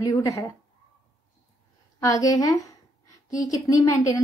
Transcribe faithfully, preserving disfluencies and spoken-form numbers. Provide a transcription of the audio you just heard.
है। आगे है कि कितनी मेंटेनेंस।